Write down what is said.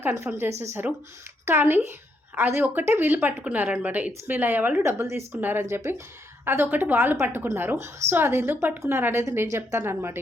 Confirm చేసేసారు. కానీ అది ఒక్కటే వీళ్ళు పట్టుకున్నారనమాట. It's me లయ వాళ్ళు డబ్బులు తీసుకున్నారని చెప్పి అదొకటి వాళ్ళు పట్టుకున్నారు. సో అది ఎందుకు పట్టుకున్నారు అనేది నేను చెప్తాను అనమాట.